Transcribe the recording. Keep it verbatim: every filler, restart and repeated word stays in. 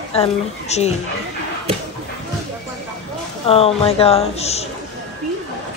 M G. Oh my gosh.